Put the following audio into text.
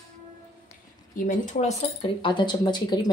ये मैंने थोड़ा सा करीब आधा चम्मच के करीब।